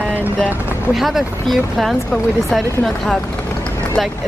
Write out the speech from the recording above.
And we have a few plans, but we decided to not have like a